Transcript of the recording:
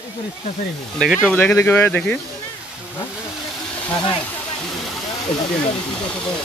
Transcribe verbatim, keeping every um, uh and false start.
দেখি তো, দেখি দেখি ভাই, দেখি। হ্যাঁ হ্যাঁ।